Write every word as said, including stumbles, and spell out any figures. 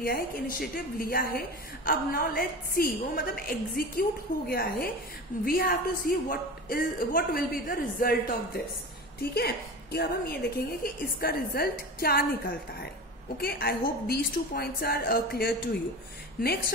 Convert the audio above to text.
लिया है, एक इनिशिएटिव लिया है। अब now let's see, वो मतलब एग्जीक्यूट हो गया है। We have to see what is what will be the result of this. ठीक है, कि अब हम ये देखेंगे कि इसका रिजल्ट क्या निकलता है। Okay, I hope these two points are clear to you. Next.